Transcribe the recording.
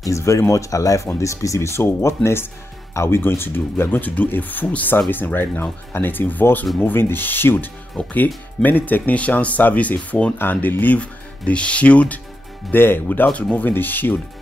is very much alive on this PCB. So what next are we going to do? We are going to do a full servicing right now, and it involves removing the shield. Okay, many technicians service a phone and they leave the shield there without removing the shield.